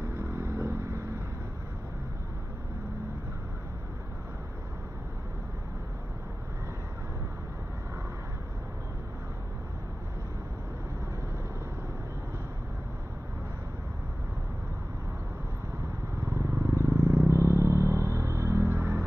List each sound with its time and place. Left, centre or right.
0.0 s vehicle: right
16.2 s vehicle: right
17.3 s a sound: right